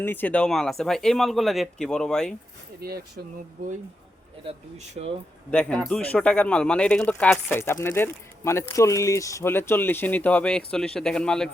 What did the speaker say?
নিচে দাও মাল আছে ভাই। এই মালগুলো রেট কি বড় ভাই? এটি 190, এটা 200। দেখেন 200 টাকার মাল, মানে এটা কিন্তু কাট সাইজ আপনাদের, মানে 40 হলে 40-এ নিতে হবে, 41-এ। দেখেন মালের।